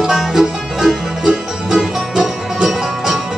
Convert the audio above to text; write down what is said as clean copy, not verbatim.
(no speech)